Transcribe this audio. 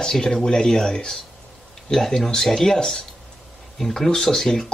Irregularidades, ¿las denunciarías? Incluso si el